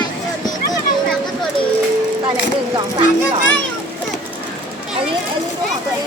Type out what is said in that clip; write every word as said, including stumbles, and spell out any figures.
ตัวนี้ตัวนี้แล้วก็ตัวนี้ แต่ไหนหนึ่งสองสามนี่เหรอ ไอรินไอรินดูของตัวเอง.